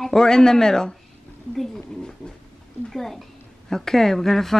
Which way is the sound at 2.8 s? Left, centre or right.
Centre.